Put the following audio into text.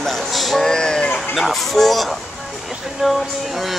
Notch. Yeah. Number 4.